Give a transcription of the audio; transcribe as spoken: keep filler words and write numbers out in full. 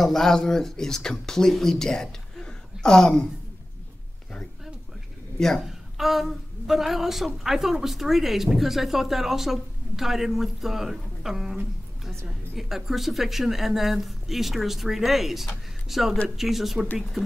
Lazarus is completely dead. Um, sorry. I have a question. Yeah. Um, but I also, I thought it was three days because I thought that also tied in with the, um, That's right. uh, crucifixion, and then Easter is three days, so that Jesus would be